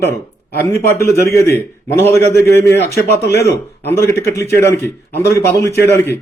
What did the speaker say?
అన్ని పార్టీలు జరిగేది. మనోహర్ గారి దగ్గర ఏమీ అక్షయపాత్ర లేదు అందరికి టికెట్లు ఇచ్చేయడానికి, అందరికి పదవులు ఇచ్చేయడానికి.